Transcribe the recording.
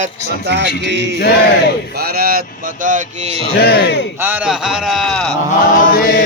Mata key Jai. Bharat Mata key Jai. Hara Hara.